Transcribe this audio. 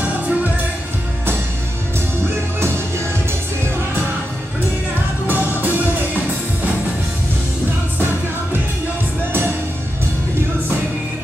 Away. Living with the girl gets too hot, but you have to walk away. I'm stuck up in your spell. You see me.